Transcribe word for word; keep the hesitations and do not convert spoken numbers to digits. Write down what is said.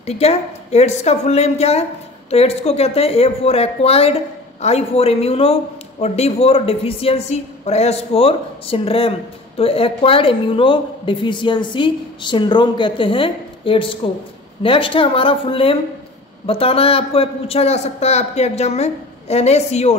ठीक है, एड्स का फुल नेम क्या है? तो एड्स को कहते हैं A for acquired, I for immuno और D for deficiency और S for syndrome. तो acquired immuno deficiency syndrome कहते हैं एड्स को। नेक्स्ट है हमारा फुल नेम बताना है आपको, पूछा जा सकता है आपके एग्जाम में, N A C O.